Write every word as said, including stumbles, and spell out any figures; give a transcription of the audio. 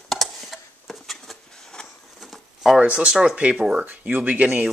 Alright, so let's start with paperwork. You will be getting a